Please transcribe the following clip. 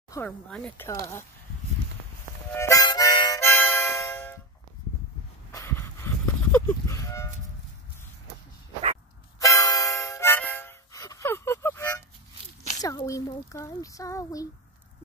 Harmonica. Sorry, Mocha, I'm sorry.